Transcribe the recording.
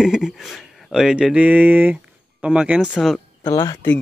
Oh ya, jadi pemakaian setelah